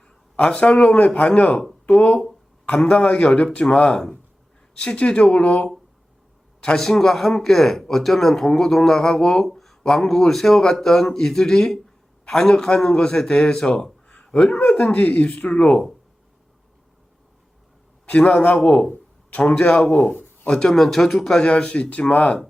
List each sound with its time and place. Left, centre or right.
0.4 s speech: centre
2.6 s speech: left
6.7 s a man's voice: centre
14.8 s speech: left
18.0 s a man's voice: left
20.5 s speech: centre
21.5 s speech: left